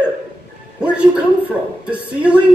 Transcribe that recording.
Where'd you come from? The ceiling?